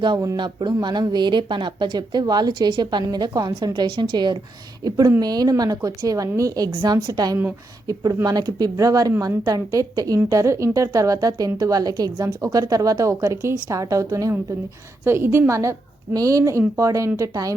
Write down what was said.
ఉన్నప్పుడు మనం వేరే పని అప్పచెప్తే వాళ్ళు చేసే పని మీద కాన్సన్ట్రేషన్ చేయరు. ఇప్పుడు మెయిన్ మనకు వచ్చేవన్నీ ఎగ్జామ్స్ టైము. ఇప్పుడు మనకి ఫిబ్రవరి మంత్ అంటే ఇంటర్, ఇంటర్ తర్వాత 10th వాళ్ళకి ఎగ్జామ్స్ ఒకరి తర్వాత ఒకరికి స్టార్ట్ అవుతూనే ఉంటుంది. సో ఇది మన main important time.